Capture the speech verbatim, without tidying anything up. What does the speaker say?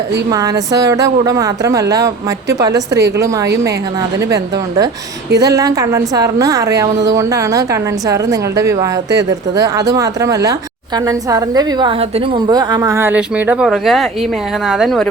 ഈ മാനസയുടെ കൂടെ മാത്രമല്ല, മറ്റു പല സ്ത്രീകളുമായും മേഘനാഥന് ബന്ധമുണ്ട്. ഇതെല്ലാം കണ്ണൻ സാറിന് അറിയാവുന്നത് കൊണ്ടാണ് കണ്ണൻ സാറ് നിങ്ങളുടെ വിവാഹത്തെ എതിർത്തത്. അതുമാത്രമല്ല, കണ്ണൻ സാറിന്റെ വിവാഹത്തിന് മുമ്പ് ആ മഹാലക്ഷ്മിയുടെ പുറകെ ഈ മേഘനാഥൻ ഒരു